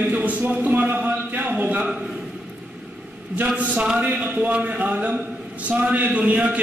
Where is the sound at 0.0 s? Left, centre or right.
Right.